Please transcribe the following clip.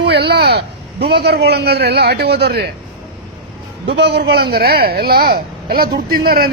ಎಲ್ಲ ಡುಬಾಕರ್ಗಳು ಹಂಗಾದ್ರೆ ಎಲ್ಲ RTOದವ್ರಿ ಡುಬಾಕರ್ಗಳು ಹಂಗಾರೆ ಎಲ್ಲ ಎಲ್ಲ ದುಡ್ಡು ತಿನ್ನಾರ.